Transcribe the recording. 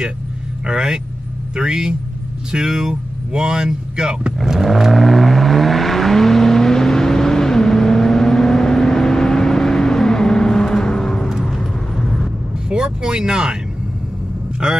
It. All right, 3, 2, 1, go. 4.9. All